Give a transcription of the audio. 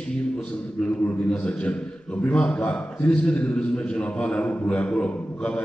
Știind că o să întâmple lucruri din astea gen. Domn primar, da, țineți minte că trebuie să mergem la Valea Lupului acolo, cu bucata.